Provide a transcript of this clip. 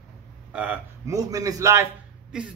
Movement is life. This is